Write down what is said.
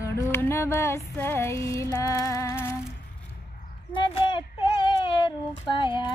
सोडून बसईला न देते रुपया.